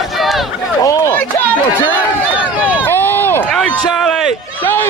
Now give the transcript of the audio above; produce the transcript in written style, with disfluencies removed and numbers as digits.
Oh! Oh! Go, Charlie! Go!